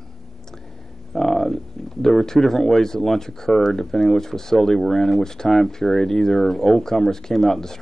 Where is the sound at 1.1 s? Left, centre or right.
Centre.